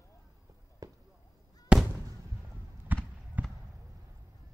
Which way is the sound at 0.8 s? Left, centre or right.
Right.